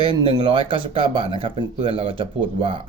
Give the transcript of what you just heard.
เป็น 199 บาทนะครับเพื่อนๆเราก็จะพูดว่า